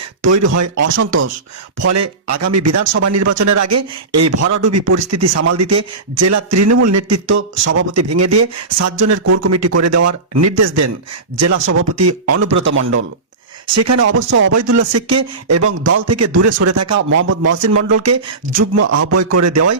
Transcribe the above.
তৈরি হয় অসন্তোষ। ফলে আগামী বিধানসভা নির্বাচনের আগে এই ভরাডুবি পরিস্থিতি সামাল দিতে জেলা তৃণমূল নেতৃত্ব সভাপতি ভেঙে দিয়ে 7 জনের কোর কমিটি করে দেওয়ার নির্দেশ দেন জেলা সভাপতি অনুব্রত মণ্ডল। সেখানে অবশ্য অবৈদুল্লাহ শেখকে এবং দল থেকে দূরে সরে থাকা মোহাম্মদ মহসিন মণ্ডলকে যুগ্ম আহ্বায়ক করে দেওয়ায়।